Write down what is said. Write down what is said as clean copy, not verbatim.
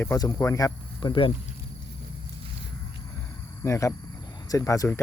พอสมควรครับเพื่อนๆ เนี่ยครับ เส้นผ่าศูนย์